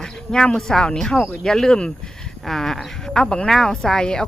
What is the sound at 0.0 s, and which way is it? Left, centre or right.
A woman's voice, centre.